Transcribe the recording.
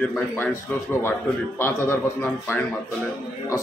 मागीर fine slow slow वाडटली. 5,000 पासून आमी फायन मारतले. हांव.